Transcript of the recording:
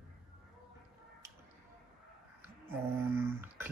On.